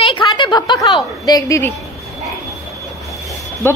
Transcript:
नहीं खाते, भप्पा खाओ। देख दीदी।